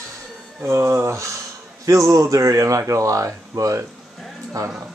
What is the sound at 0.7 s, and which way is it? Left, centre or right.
Speech, right.